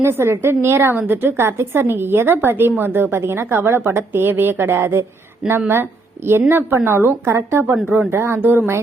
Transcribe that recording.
சொல்லிட்டு நேராக வந்துட்டு கார்த்திக் சார் நீங்கள் எதை பற்றியும் வந்து பார்த்தீங்கன்னா கவலைப்பட தேவையே கிடையாது. நம்ம என்ன பண்ணாலும் கரெக்டாக பண்ணுறோன்ற அந்த ஒரு மைண்ட்.